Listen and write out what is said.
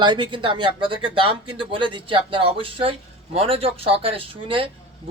লাইভে কিন্তু আমি আপনাদেরকে দাম কিন্তু বলে দিচ্ছি, আপনারা অবশ্যই মনোযোগ সহকারে শুনে।